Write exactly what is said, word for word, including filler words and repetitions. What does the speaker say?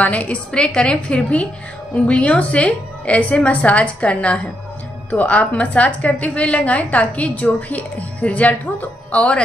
Spray करें फिर भी उंगलियों से ऐसे मसाज करना है। तो आप मसाज करते हुए लगाएं ताकि जो भी रिजल्ट हो तो और।